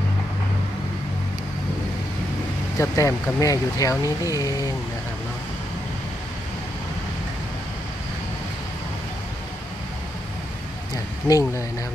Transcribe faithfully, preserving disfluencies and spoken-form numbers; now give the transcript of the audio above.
เจ้าแต้มกับแม่อยู่แถวนี้นี่เองนะครับเนาะ นิ่งเลยนะครับ